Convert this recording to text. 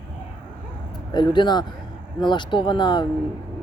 Людина налаштована.